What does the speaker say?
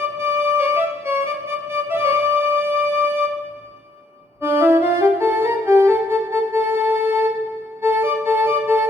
(no speech)